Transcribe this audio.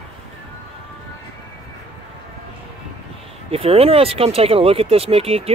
If you're interested, come taking a look at this Mickey, give